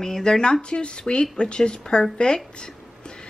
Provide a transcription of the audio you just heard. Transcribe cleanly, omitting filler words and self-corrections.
They're not too sweet, which is perfect.